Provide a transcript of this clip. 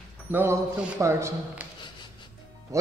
Não, não, tem um parque só.